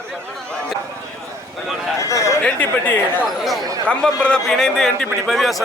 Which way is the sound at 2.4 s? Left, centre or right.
Left.